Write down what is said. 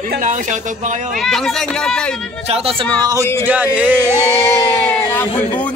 Yun lang, shoutout pa kayo. Gangsen, gangsen! Shoutout sa mga kahod ko dyan. Hey! Bunbun!